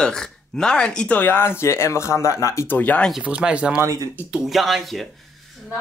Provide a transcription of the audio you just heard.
Naar een Italiaantje en we gaan daar... Nou, Italiaantje, volgens mij is het helemaal niet een Italiaantje.